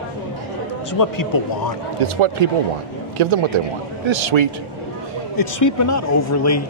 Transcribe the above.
It's what people want. It's what people want. Give them what they want. It is sweet. It's sweet, but not overly.